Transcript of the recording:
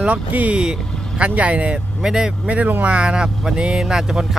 ล็อกกี้คันใหญ่เนี่ยไม่ได้ลงมานะครับ วันนี้น่าจะคนขับ